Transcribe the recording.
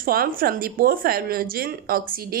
Formed from the porphyrinogen oxidase.